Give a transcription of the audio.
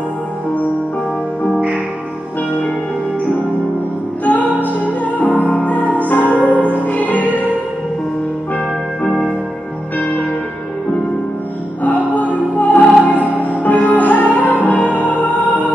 Don't you know that it's over here? I wouldn't worry, you have.